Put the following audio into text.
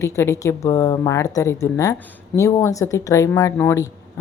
ಕಡೆಗೆ ಮಾಡ್ತಾರೆ ಇದನ್ನು. ನೀವು ಒಂದು ಸತಿ ಟ್ರೈ ಮಾಡಿ ನೋಡಿ.